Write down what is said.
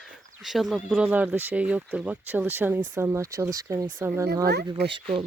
İnşallah buralarda şey yoktur. Bak çalışan insanlar, çalışkan insanların hali bir başka olur.